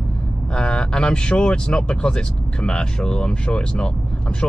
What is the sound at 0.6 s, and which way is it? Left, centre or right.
Speech, centre.